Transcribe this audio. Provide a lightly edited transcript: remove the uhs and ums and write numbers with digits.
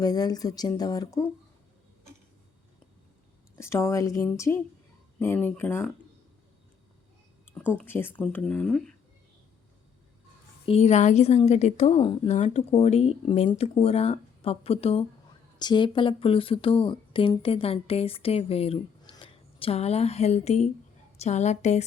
Whistles వచ్చేంత వరకు stove వెలిగించి నేను ఇక్కడ కుక్ చేసుకుంటున్నాను. ఈ రాగి సంగటితో నాటుకోడి మెంతికూర పప్పుతో చేపల పులుసుతో తింటే దాని టేస్టే వేరు. చాలా హెల్తీ, చాలా టేస్ట్.